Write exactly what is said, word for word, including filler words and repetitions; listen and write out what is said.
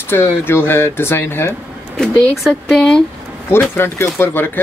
जो है डिजाइन है, तो देख सकते हैं। पूरे फ्रंट के ऊपर वर्क है।